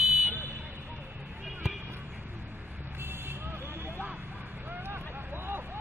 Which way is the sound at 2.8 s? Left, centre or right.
Right.